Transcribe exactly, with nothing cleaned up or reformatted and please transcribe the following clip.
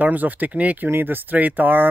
In terms of technique, you need a straight arm.